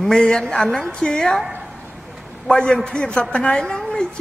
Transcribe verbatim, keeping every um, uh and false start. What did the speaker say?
មានអាហ្នឹងជាបើយើងធៀបសប្តាហ៍ថ្ងៃហ្នឹង។